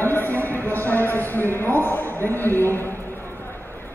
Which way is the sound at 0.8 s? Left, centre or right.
Left.